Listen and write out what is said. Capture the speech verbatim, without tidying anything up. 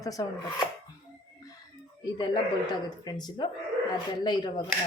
Sound ಬರುತ್ತೆ. ಇದೆಲ್ಲ ಬಲ್ತಾಗುತ್ತೆ friends ಇದು. ಅದೆಲ್ಲ ಇರುವಾಗ.